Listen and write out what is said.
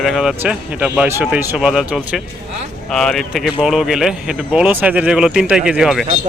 দেখা যাচ্ছে এটা 2200-2300 বাজার চলছে। আর এর থেকে বড় গেলে, একটু বড় সাইজের যেগুলো 3টাই কেজি হবে।